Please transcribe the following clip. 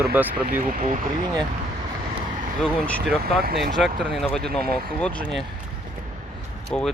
Без пробігу по Україні. Двигун чотирьохтактний, інжекторний, на водяному охолодженні. По